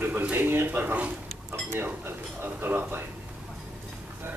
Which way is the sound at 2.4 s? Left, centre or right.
Right.